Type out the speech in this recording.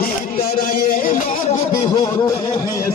तरह ये लोग भी होते हैं।